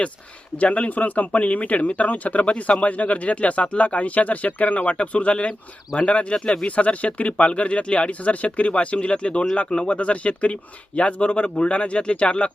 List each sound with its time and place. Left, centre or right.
0.5 s speech: left
4.9 s speech: left
9.9 s speech: left